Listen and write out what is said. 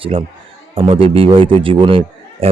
ছিলাম। আমাদের বিবাহিত জীবনের।